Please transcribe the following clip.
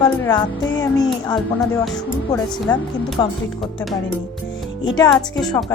কাল রাতে আমি আলপনা দেওয়া শুরু করেছিলাম, কিন্তু কমপ্লিট করতে পারিনি। এটা আজকে সকালে।